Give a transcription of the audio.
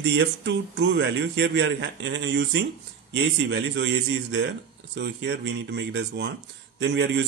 The F2 true value, here we are using AC value, so AC is there. So here we need to make it as 1. Then we are using